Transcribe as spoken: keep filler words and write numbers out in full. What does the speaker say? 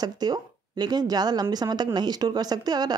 सकते हो, लेकिन ज़्यादा लंबे समय तक नहीं स्टोर कर सकते। अगर।